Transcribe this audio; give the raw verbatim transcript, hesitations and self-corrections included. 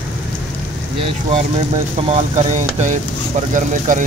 ये शवारमे में इस्तेमाल करें, चाहे बर्गर में करें।